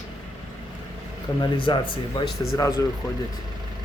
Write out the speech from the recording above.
Каналізації, бачите, зразу виходять.